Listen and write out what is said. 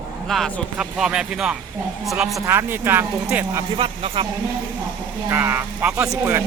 ล่าสุดครับพ่อแม่พี่น้องสำหรับสถานีกลางกรุงเทพอภิวัฒน์นะครับ กาหัวก็สิเปิด